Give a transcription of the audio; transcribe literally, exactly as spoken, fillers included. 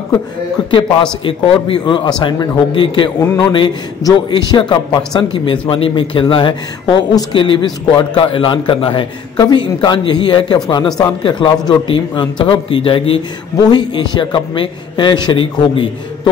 के पास एक और भी असाइनमेंट होगी कि उन्होंने जो एशिया कप पाकिस्तान की मेज़बानी में खेलना है और उसके लिए भी स्क्वाड का ऐलान करना है। कभी इम्कान यही है कि अफ़गानिस्तान के ख़िलाफ़ जो टीम मुंतखब की जाएगी वही एशिया कप में शरीक होगी। तो।